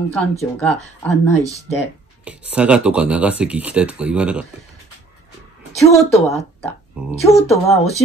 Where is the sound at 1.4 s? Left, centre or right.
Centre.